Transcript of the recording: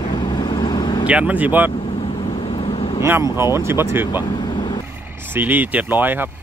แกนมันสิบ่ง่ำเขา มันสิบ่ถืกบ่ ซีรีส์ 700 ครับ